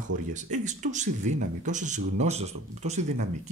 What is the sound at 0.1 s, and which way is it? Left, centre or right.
Speech, right.